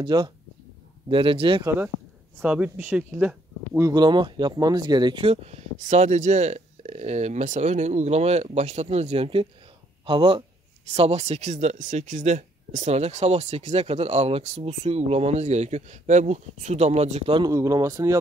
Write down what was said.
Dereceye kadar sabit bir şekilde uygulama yapmanız gerekiyor. Sadece mesela örneğin uygulamaya başladınız diyelim ki hava sabah 8'de ısınacak. Sabah 8'e kadar aralıksız bu suyu uygulamanız gerekiyor. Ve bu su damlacıklarının uygulamasını yap.